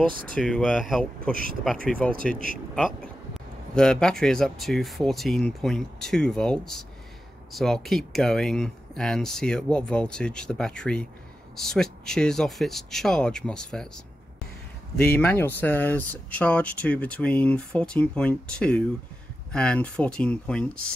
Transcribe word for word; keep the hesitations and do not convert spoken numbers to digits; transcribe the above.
To uh, help push the battery voltage up. The battery is up to fourteen point two volts, so I'll keep going and see at what voltage the battery switches off its charge MOSFETs. The manual says charge to between fourteen point two and fourteen point six.